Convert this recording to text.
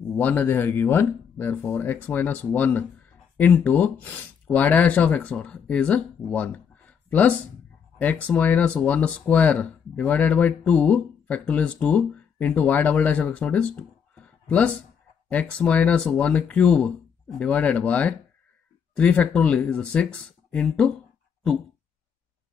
1 they have given. Therefore x minus 1 into y dash of x naught is 1 plus x minus 1 square divided by 2 factorial is 2 into y double dash of x naught is 2 plus x minus 1 cube divided by 3 factorial is 6 into 2.